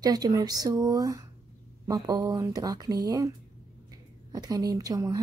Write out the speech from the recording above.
ចាសជំរាបសួរបងប្អូនទាំងអស់គ្នាថ្ងៃនេះខ្ញុំចង់បង្